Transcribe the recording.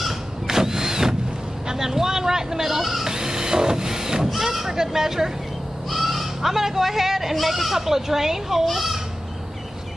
And then one right in the middle, just for good measure. I'm going to go ahead and make a couple of drain holes.